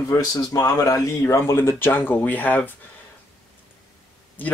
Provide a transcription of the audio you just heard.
Versus Muhammad Ali, Rumble in the Jungle. We have, you